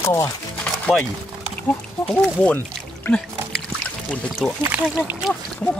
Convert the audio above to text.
ក3អូ4នេះ4ទៅតួ។